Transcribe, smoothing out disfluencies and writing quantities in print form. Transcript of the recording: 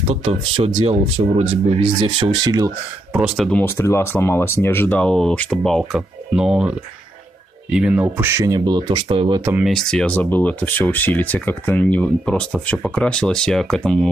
Кто-то все делал, все вроде бы везде все усилил. Просто я думал, стрела сломалась, не ожидал, что балка. Но именно упущение было то, что в этом месте я забыл это все усилить. Я как-то не просто все покрасилось, я к этому.